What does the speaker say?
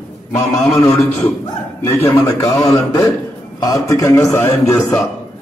మా మామను ఓడించు, నీకేమన్నా కావాలంటే ఆర్థికంగా సాయం చేస్తా.